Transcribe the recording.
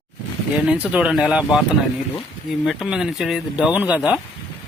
ఈ నుంచి చూడండి ఎలా బారుతున్నాయి నీళ్ళు. ఈ మిట్ట మీద నుంచి ఇది డౌన్ కదా.